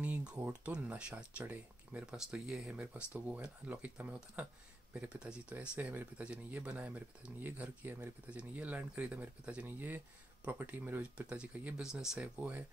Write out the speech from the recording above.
घोट तो नशा चढ़े, कि मेरे पास तो ये है, मेरे पास तो वो है ना। लौकिकता में होता है ना, मेरे पिताजी तो ऐसे हैं, मेरे पिताजी ने ये बनाया, मेरे पिताजी ने ये घर किया, मेरे पिताजी ने ये लैंड खरीदा, मेरे पिताजी ने ये प्रॉपर्टी, मेरे पिताजी का ये बिजनेस है, वो है।